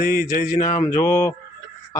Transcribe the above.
જય જીનામ. જો.